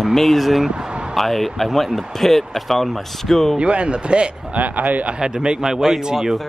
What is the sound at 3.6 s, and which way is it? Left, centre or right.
Speech, right.